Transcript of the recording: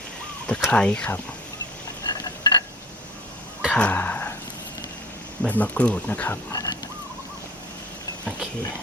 ตะไคร้ครับ ข่า ใบมะกรูดนะครับ โอเค